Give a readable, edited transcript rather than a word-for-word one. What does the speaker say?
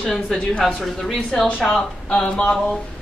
That do have sort of the resale shop model.